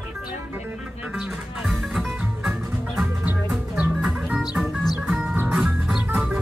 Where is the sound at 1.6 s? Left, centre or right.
Centre.